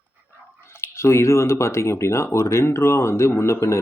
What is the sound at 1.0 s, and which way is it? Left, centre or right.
Speech, left.